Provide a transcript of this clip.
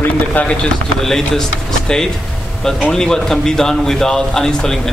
Bring the packages to the latest state, but only what can be done without uninstalling.